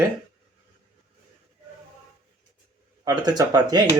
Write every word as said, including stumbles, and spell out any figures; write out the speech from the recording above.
அடுத்த சப்பாத்தியை இது.